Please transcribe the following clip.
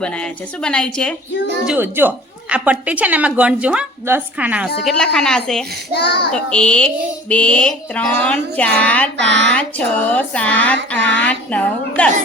બનાવ્યા છે. શું બનાવ્યું છે? જો જો, આ પટ્ટી છે ને, એમાં ગણજો. હા, 10 ખાના હશે. કેટલા ખાના હશે? તો 1, 2, 3, 4, 5, 6, 7, 8, 9, 10.